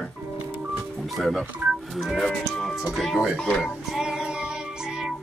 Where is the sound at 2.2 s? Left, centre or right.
Centre.